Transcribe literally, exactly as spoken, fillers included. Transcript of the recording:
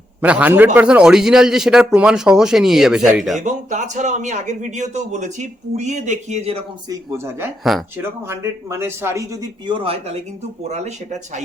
মানে hundred percent original যে সেটার প্রমাণ সহ সে নিয়ে যাবে শাড়িটা। এবং তাছাড়াও আমি আগের ভিডিওতেও বলেছি, পুড়িয়ে দেখিয়ে যেরকম সিল্ক বোঝা যায়, হ্যাঁ। সেরকম হান্ড্রেড মানে শাড়ি যদি পিওর হয় তাহলে কিন্তু পোড়ালে সেটা ছাই।